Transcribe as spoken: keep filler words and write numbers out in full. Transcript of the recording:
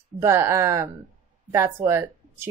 But um, that's what she